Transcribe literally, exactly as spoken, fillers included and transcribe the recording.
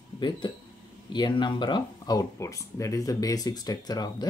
with n number of outputs. That is the basic structure of the.